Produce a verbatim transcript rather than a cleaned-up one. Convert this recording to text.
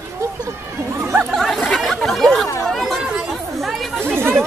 Tayo magbigay.